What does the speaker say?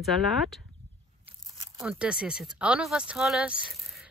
Salat. Und das hier ist jetzt auch noch was Tolles.